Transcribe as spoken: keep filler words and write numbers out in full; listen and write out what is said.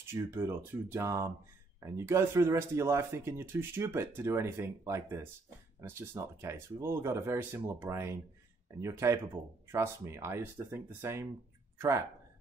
Stupid or too dumb. And you go through the rest of your life thinking you're too stupid to do anything like this. And it's just not the case. We've all got a very similar brain and you're capable. Trust me, I used to think the same crap.